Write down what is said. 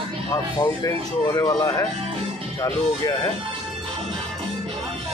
और fountain show होने वाला है, चालू हो गया है।